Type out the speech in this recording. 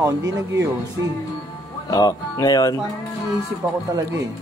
Ako, hindi nag-yosi. Oh, ngayon. Parang naisip ako talaga eh.